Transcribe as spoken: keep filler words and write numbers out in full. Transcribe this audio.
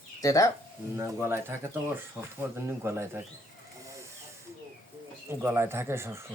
যেটা না, গলায় থাকে তো আমার সবসময় জন্য গলায় থাকে, গলায় থাকে সবসময়।